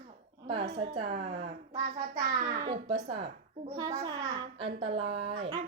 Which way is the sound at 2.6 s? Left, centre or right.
Right.